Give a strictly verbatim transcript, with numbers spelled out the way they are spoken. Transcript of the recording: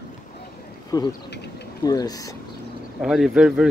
Yes, I had a very, very